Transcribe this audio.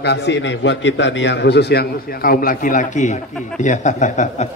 Kasih nih buat kita nih yang khusus yang kaum laki-laki. Ya.